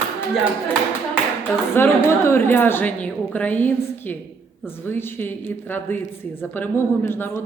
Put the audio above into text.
Дякую. За роботу "Ряжені українські звичаї і традиції", за перемогу міжнародного.